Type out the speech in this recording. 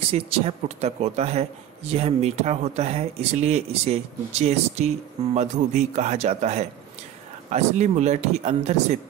से 6 फुट तक होता है। यह मीठा होता है, इसलिए इसे जेएसटी मधु भी कहा जाता है। असली मुलेठी अंदर से।